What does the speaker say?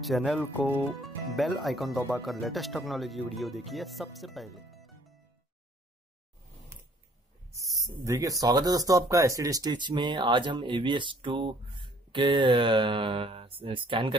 Channel को bell icon दबाकर latest technology video देखिए सबसे पहले। देखिए, स्वागत है दोस्तों आपका एसटीडी स्टिच में। आज हम AVS2 के स्कैन।